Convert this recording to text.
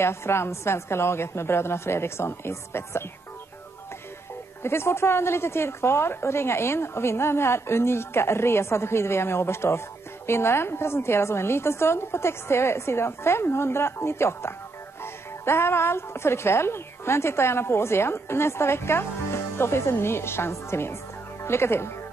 Fram svenska laget med bröderna Fredriksson i spetsen. Det finns fortfarande lite tid kvar att ringa in och vinna den här unika resan till skid-VM i Oberstdorf. Vinnaren presenteras om en liten stund på text-tv sidan 598. Det här var allt för ikväll, men titta gärna på oss igen nästa vecka. Då finns en ny chans till vinst. Lycka till!